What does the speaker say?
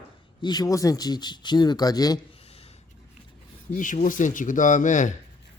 25cm 지느러미까지 25cm. 그 다음에.